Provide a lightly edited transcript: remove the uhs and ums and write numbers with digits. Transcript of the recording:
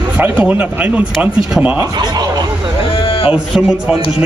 Falke 121,8 aus 25.